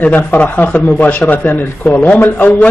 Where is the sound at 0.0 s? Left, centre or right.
Left.